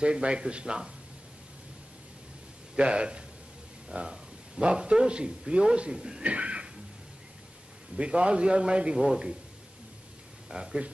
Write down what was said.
Said by Krishna that Bhaktosi, Priyosi, because you are my devotee. Krishna.